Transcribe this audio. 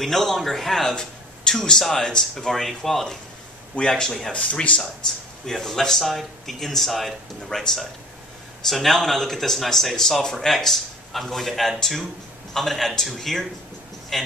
We no longer have two sides of our inequality. We actually have three sides. We have the left side, the inside, and the right side. So now when I look at this and I say to solve for x, I'm going to add 2. I'm going to add 2 here and